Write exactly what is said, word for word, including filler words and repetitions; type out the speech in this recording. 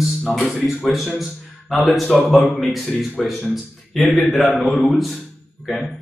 Number series questions. Now let's talk about mixed series questions. Here there are no rules, okay?